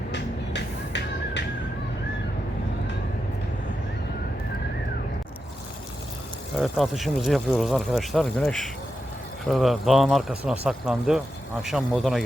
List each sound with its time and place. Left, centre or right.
0.1 s music: left
6.6 s speech: centre